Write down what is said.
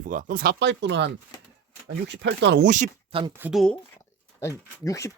가. 그럼 4파이프는 한 68도, 한 50, 한 9도, 한 60.